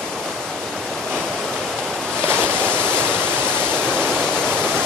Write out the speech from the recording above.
(no speech)